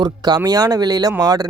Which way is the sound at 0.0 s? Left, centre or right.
Right.